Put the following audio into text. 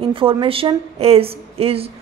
Information age is.